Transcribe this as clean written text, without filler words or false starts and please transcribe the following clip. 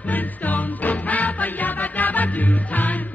Flintstones have a yabba dabba do time.